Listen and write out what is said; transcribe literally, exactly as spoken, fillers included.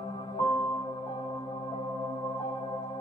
(no speech)